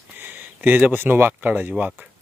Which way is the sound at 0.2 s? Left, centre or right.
Right.